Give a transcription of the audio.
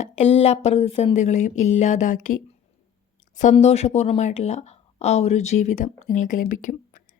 എല്ലാ പ്രതിസന്ധികളെയും ഇല്ലാതാക്കി സന്തോഷപൂർണ്ണമായിട്ടുള്ള ആ ഒരു ജീവിതം നിങ്ങൾക്ക് ലഭിക്കും.